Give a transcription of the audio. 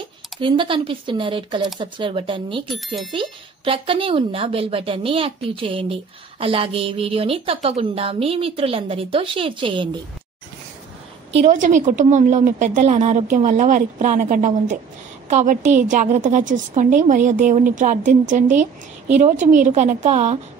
క్రింద కనిపిస్తున్న red colour subscribe button ని క్లిక్ చేసి ప్రక్కనే ఉన్న బెల్ బటన్ ని యాక్టివ్ చేయండి. అలాగే ఈ వీడియోని తప్పకుండా మీ మిత్రులందరితో షేర్ చేయండి. ఈరోజు మీ కుటుంబంలో మీ పెద్దల అనారోగ్యం వల్ల వారికి ప్రాణగండం ఉంది కాబట్టి జాగ్రత్తగా చూసుకోండి మరియు దేవుణ్ణి ప్రార్థించండి. ఈరోజు మీరు కనుక